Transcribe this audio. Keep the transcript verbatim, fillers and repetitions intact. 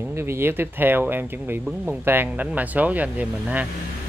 Những cái video tiếp theo em chuẩn bị bứng bông tan đánh mã số cho anh chị mình ha.